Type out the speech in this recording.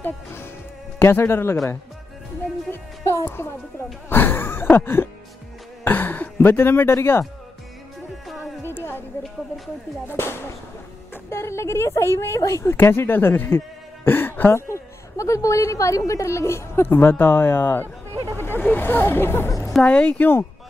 कैसा डर लग रहा है? बच्चे में डर गया? मेरी सांस भी नहीं आ रही मेरे को इतनी ज्यादा डर लग रही है सही में ही भाई। कैसी डर लग रही है? हाँ? मैं कुछ बोल ही नहीं पा रही हूँ, मुझे डर लग रही है। बताओ यार। पेट अजीब सा हो गया। लाया ही क्यों?